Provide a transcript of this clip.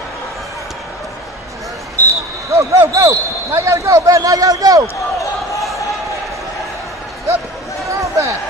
Go, go, go. Now you gotta go, Ben. Now you gotta go. Yep, get your arm back.